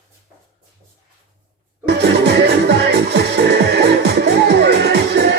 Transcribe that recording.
Tańczy się.